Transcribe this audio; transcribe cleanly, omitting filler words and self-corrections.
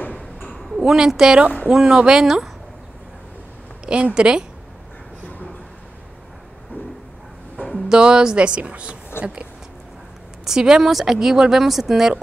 Un entero, un noveno entre 2 décimos. Okay. Si vemos, aquí volvemos a tener